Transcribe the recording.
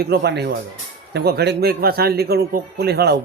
દીકરો પણ નહીં વાગ્યો. તેમ કોઈ ઘડીક મેં એક વાર સાંજ નીકળું, કોઈક પોલીસવાળા.